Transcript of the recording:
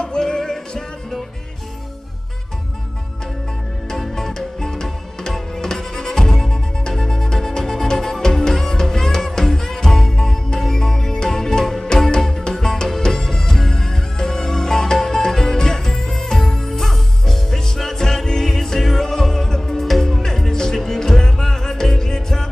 Words have no meaning. Yeah. Huh. It's not an easy road. Many see the glamour and the glitter.